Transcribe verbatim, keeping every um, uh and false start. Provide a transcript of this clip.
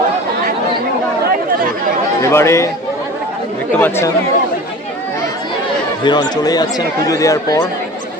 এবারে দেখতে পাচ্ছেন হিরণ চলে যাচ্ছেন পুজো দেওয়ার পর।